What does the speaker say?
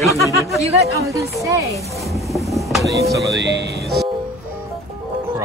You got, I was gonna say. I'm gonna eat some of these.